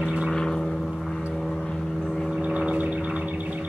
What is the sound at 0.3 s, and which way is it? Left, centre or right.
Vehicle, centre.